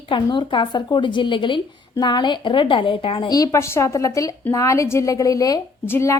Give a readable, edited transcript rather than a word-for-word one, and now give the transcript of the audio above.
കണ്ണൂർ, കാസർഗോഡ് ജില്ലകളിൽ നാളെ റെഡ് അലേർട്ടാണ്. ഈ പശ്ചാത്തലത്തിൽ 4 ജില്ലകളിലെ ജില്ലാ